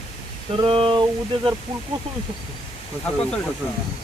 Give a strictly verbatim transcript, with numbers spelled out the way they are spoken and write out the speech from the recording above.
तर अं, उद्या जर पूल कोसळू शकतो. हा, कोसळू शकतो.